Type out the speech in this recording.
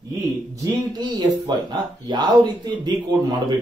ಈ GTFY ನ ಯಾವ ರೀತಿ ಡಿಕೋಡ್ ಮಾಡಬೇಕು?